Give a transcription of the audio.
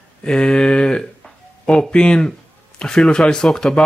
או pin, אפילו אפשר לסרוק את.